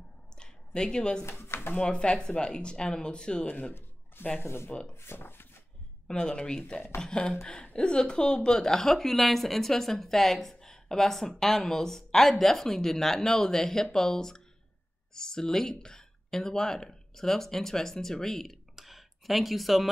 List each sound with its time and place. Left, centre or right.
0.4 s a sound: centre
1.2 s speech: left
1.7 s a woman's voice: centre
4.4 s speech: left
6.0 s a woman's voice: centre